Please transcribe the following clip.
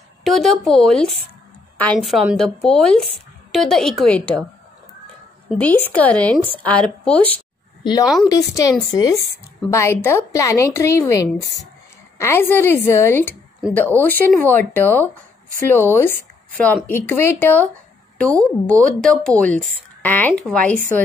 to the poles and from the poles to the equator. These currents are pushed long distances by the planetary winds. As a result, the ocean water flows from equator to both the poles and vice versa.